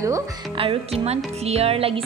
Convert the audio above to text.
আৰু কিমান ক্লিয়াৰ লাগিছে।